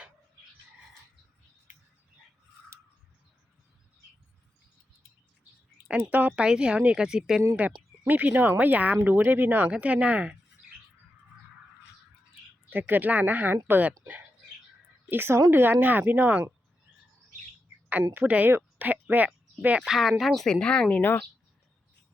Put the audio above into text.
อันต่อไปแถวนี้ก็สิเป็นแบบมีพี่น้องมายามดูได้พี่น้องคันแท่หน้า ถ้าเกิดร้านอาหารเปิด อีก2 เดือนค่ะพี่น้อง อันผู้ใด แวะผ่านทางเส้นทางนี่เนาะ